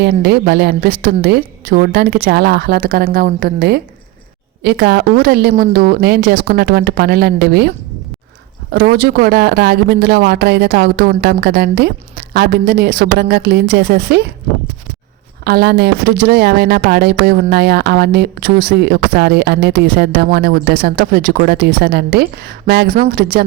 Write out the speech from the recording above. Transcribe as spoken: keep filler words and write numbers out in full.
అండి, భలే అనిపిస్తుంది చూడడానికి, చాలా ఆహ్లాదకరంగా ఉంటుంది. ఇక ఊరు వెళ్ళే ముందు నేను చేసుకున్నటువంటి పనులండి ఇవి. రోజు కూడా రాగి బిందెలో వాటర్ అయితే తాగుతూ ఉంటాం కదండి. ఆ బిందెని శుభ్రంగా క్లీన్ చేసేసి, అలానే ఫ్రిడ్జ్లో ఏమైనా పాడైపోయి ఉన్నాయా అవన్నీ చూసి ఒకసారి అన్నీ తీసేద్దాము అనే ఉద్దేశంతో ఫ్రిడ్జ్ కూడా తీసానండి. Maximum fridge.